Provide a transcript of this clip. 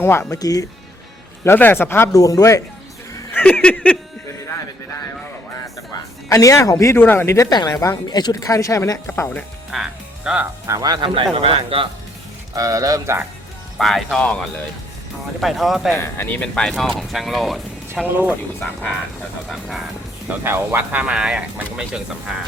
งหวะเมื่อกี้ แล้วแต่สภาพดวงด้วย เป็นไปได้เป็นไปได้ว่าแบบว่าจังหวะ อันเนี้ยของพี่ดูหน่อยอันนี้ได้แต่งอะไรบ้างไอชุดค่ายที่ใช่ไหมเนี่ยกระเป๋าเนี่ย อ่ะก็ถามว่าทำอะไรมาบ้างก็เริ่มจากปลายท่อก่อนเลย อ๋อนี่ไปท่อแต่ง อันนี้เป็นปลายท่อของช่างโลด ช่างโลด อยู่สามพรานแถวแถวสามพรานแถวแถววัดท่าไม้อ่ะมันก็ไม่เชิงสามพราน